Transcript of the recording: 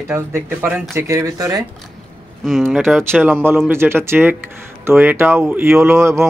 এটাও দেখতে পারেন চেকের ভিতরে। এটা হচ্ছে লম্বা লম্বি যেটা চেক, তো এটাও ইয়েলো এবং।